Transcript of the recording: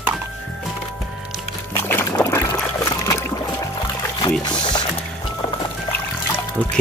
Wis. Oke.